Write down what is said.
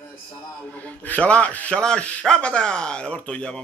Scialà, scialà, sciapata! Una volta lo chiamavano.